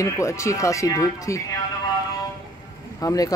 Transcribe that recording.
इनको अच्छी खासी धूप थी, हमने कहा।